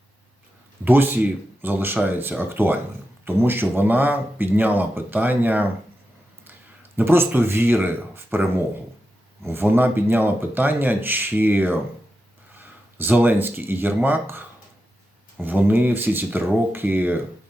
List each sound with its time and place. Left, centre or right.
0.9 s speech: right